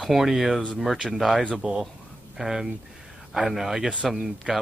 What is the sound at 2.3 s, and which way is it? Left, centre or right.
Speech, centre.